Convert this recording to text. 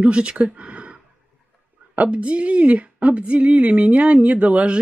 Немножечко обделили меня, не доложили.